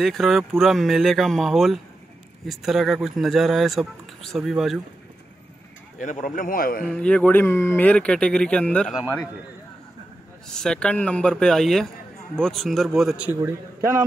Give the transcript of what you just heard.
देख रहे हो पूरा मेले का माहौल, इस तरह का कुछ नज़ारा है सभी बाजू। એને પ્રોબ્લેમ શું આવ્યો? ये घोड़ी मेर कैटेगरी के अंदर सेकंड नंबर पे आई है। बहुत सुंदर, बहुत अच्छी घोड़ी। क्या नाम?